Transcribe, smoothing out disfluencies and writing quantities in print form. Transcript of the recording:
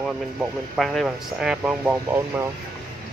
អត់មានបកមានប៉ះទេបាទស្អាតបងបងប្អូនមក។